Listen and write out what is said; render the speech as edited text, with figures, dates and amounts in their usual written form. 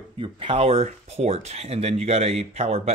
Your power port, and then you got a power button.